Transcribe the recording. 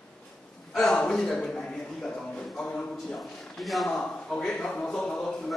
အဲ့ဒါဝိညာဉ်တိုက်ပွဲနိုင်တဲ့အဓိကအကြောင်းရင်းကောင်းကောင်းကြည့်အောင်ဒီနေရာမှာဟုတ်ကဲ့နောက်ဆုံးနံပါတ်။